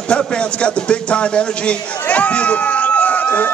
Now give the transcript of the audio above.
Pep Band's got the big time energy.